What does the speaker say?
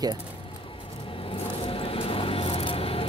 Aka.